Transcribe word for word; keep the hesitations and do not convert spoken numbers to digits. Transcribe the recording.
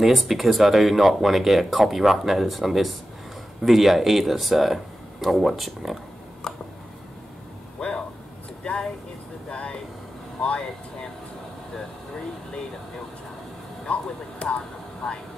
This because I do not want to get a copyright notice on this video either, so I'll watch it now. Well, today is the day I attempt the three litre milk challenge. Not with a carton of plain.